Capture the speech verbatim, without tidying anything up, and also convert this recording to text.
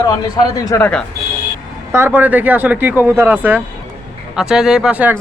Only সাড়ে তিনশো টাকা। তারপরে দেখি আসলে কি কবুতর আছে। আচ্ছা, এই যে এই পাশে এক।